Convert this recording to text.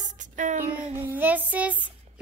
And this is